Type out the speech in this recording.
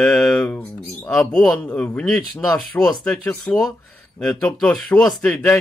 Або в ніч на 6 число, тобто шостий день.